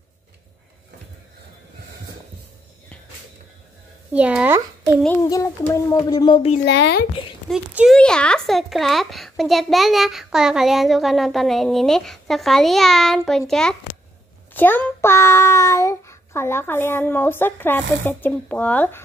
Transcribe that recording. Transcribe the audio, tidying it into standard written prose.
Ya, ini Angel lagi main mobil-mobilan. Lucu ya, subscribe, pencet belnya. Kalau kalian suka nonton ini, sekalian pencet jempol. Kalau kalian mau subscribe, pencet jempol.